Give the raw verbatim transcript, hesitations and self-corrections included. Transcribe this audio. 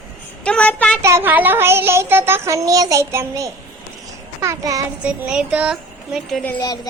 তোমার পাটা ভালো হইলেই তো তখন নিয়ে যাইতাম রে। পাটার জন্যই তো মেট্রো রেলে আর।